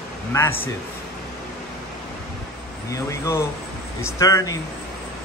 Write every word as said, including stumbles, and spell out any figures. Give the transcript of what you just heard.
Massive. Here we go. It's turning.